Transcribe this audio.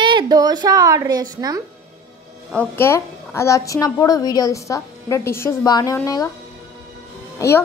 Dosa order చేసినాం. Okay, అది వచ్చినప్పుడు వీడియో తీస్తా. అంటే టిష్యూస్ బాగానే ఉన్నాయిగా. అయ్యో.